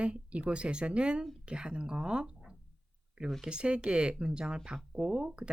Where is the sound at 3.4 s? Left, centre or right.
Right.